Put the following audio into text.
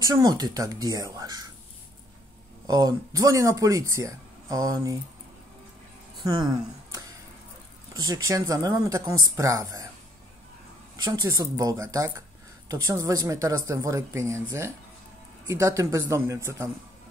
Czemu ty tak dziełasz? On, dzwonię na policję. A oni, proszę księdza, my mamy taką sprawę. Ksiądz jest od Boga, tak? To ksiądz weźmie teraz ten worek pieniędzy i da tym bezdomnym, co tam.